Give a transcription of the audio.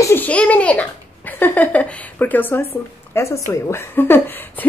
Xixi, menina! Porque eu sou assim, essa sou eu.